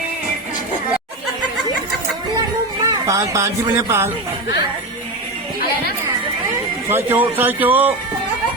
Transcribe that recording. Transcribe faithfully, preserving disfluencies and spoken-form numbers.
ปานปานที่มันเนี่ยปาน ซอยจุซอยจุ